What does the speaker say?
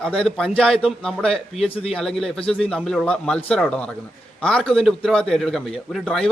അതായത് പഞ്ചായത്തും നമ്മുടെ PHC അല്ലെങ്കിൽ FSSC തമ്മിലുള്ള മത്സരം അവിടെ നടക്കുന്നത്. ആർക്കും ഇതിന്റെ ഉത്തരവാദിത്തം ഏറ്റെടുക്കാൻ വയ്യ. ഒരു ഡ്രൈവർ.